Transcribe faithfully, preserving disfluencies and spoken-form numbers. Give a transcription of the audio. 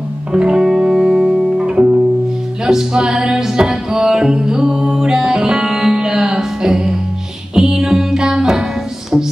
Los cuadros, la cordura y la fe, y nunca más.